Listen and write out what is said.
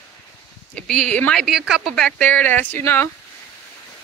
It might be a couple back there that's, you know.